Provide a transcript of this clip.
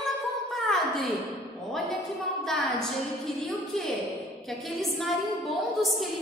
Compadre. Olha que maldade, ele queria o quê? Que aqueles marimbondos que ele